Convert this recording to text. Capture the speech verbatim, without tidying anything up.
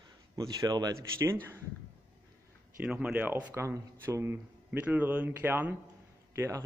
Muss ich fairerweise gestehen. Hier nochmal der Aufgang zum mittleren Kern der Arena.